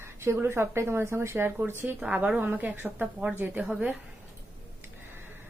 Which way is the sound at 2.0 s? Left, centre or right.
Centre.